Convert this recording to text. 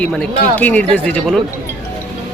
মানে কি কি নির্দেশ দিয়েছে বলুন?